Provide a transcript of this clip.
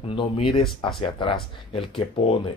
No mires hacia atrás. El que pone.